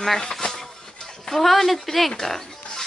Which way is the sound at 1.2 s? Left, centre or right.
Centre.